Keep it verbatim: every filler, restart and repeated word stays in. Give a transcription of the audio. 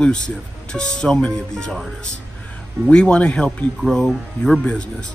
Exclusive to so many of these artists. We want to help you grow your business.